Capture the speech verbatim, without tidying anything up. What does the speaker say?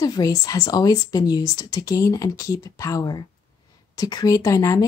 Of race has always been used to gain and keep power, to create dynamic.